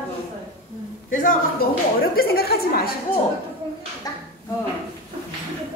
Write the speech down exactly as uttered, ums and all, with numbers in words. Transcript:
그래서 막 너무 어렵게 생각하지 마시고 딱 어.